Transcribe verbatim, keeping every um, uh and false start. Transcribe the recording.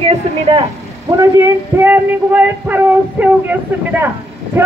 겠습니다. 무너진 대한민국을 바로 세우겠습니다.